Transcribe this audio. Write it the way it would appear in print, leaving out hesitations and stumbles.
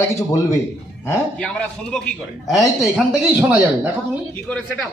কিছু বলবে। হ্যাঁ, কি আমরা শুনবো কি করে? এই তো এখান থেকেই শোনা যাবে, দেখো তুমি কি করে সেটা।